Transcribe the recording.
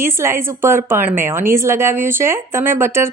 Slice ઉપર પણ mayonnaise લગાવ્યું છે. તમે બટર